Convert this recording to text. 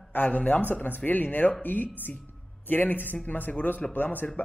A donde vamos a transferir el dinero y si quieren y se sienten más seguros, lo podamos hacer.